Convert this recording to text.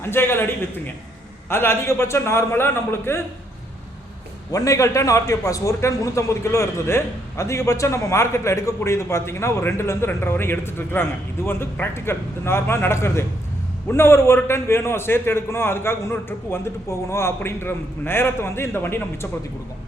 5.25 அடி வித்துங்க. அது அதிகபட்சம் நார்மலாக நம்மளுக்கு 1.25 ton RTO pass, ஒரு டன் 350 கிலோ இருந்தது. அதிகபட்சம் நம்ம மார்க்கெட்டில் எடுக்கக்கூடியது பார்த்தீங்கன்னா ஒரு 2லேருந்து 2.5 வரையும் எடுத்துகிட்டு இருக்கிறாங்க. இது வந்து ப்ராக்டிக்கல், இது நார்மலாக நடக்கிறது. இன்னும் ஒரு டன் வேணும், சேர்த்து எடுக்கணும், அதுக்காக இன்னொரு ட்ரிப்பு வந்துட்டு போகணும் அப்படின்ற நேரத்தை வந்து இந்த வண்டி நம்ம மிச்சப்படுத்தி கொடுக்கும்.